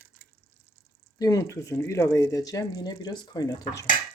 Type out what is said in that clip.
Limon tuzunu ilave edeceğim. Yine biraz kaynatacağım.